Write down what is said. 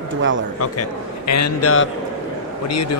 Dweller. Okay. And what are you doing?